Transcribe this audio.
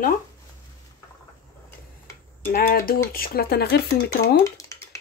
مع ذوبت الشوكولاتة أنا غير في ال micro-ondes.